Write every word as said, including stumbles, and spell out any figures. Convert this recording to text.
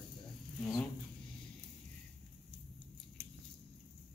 Mm-hmm.